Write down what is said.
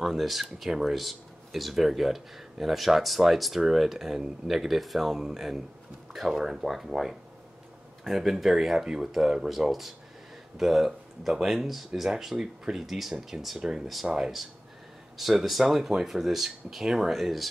On this camera is very good, and I've shot slides through it and negative film and color and black and white, and I've been very happy with the results. The lens is actually pretty decent considering the size. So the selling point for this camera is